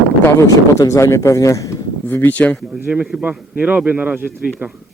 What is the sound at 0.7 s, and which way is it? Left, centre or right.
Speech, left.